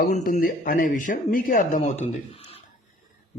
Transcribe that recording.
బాగుంటుంది అనే విషయం మీకే అర్థమవుతుంది.